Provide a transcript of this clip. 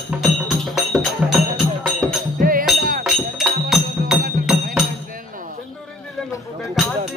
செந்தூரில்.